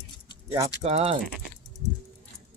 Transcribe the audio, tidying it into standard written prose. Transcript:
약간.